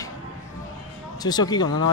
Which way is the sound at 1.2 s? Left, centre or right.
Centre.